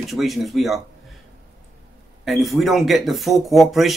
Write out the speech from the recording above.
Situation as we are. And if we don't get the full cooperation.